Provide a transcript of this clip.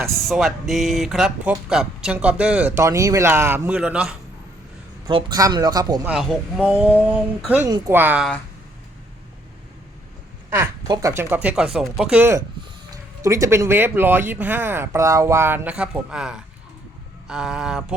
สวัสดีครับพบกับช่างกอบเดอร์ ตอนนี้เวลามืดแล้วเนาะ พบค่ำแล้วครับผม6 โมงครึ่งกว่า อ่ะพบกับช่างกอบ test ก่อนส่งก็คือ ตัวนี้จะเป็นเวฟ125ปลาวาฬนะครับผม